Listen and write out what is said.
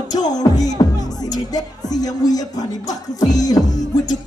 Don't read. See me dead, see him way up on the battlefield. With the